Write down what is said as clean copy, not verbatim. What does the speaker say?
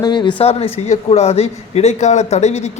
விசாரணை செய்யக்கூடாது, இடைக்கால தடை விதிக்க.